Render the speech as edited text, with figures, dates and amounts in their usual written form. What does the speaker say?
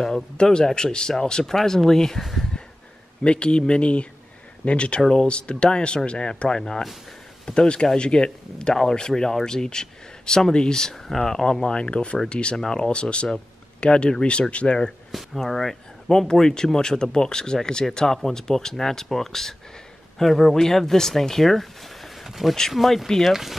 So those actually sell. Surprisingly, Mickey, Minnie, Ninja Turtles, the dinosaurs, probably not. But those guys, you get $1, $3 each. Some of these online go for a decent amount also, so gotta do the research there. All right, won't bore you too much with the books because I can see the top one's books and that's books. However, we have this thing here, which might be a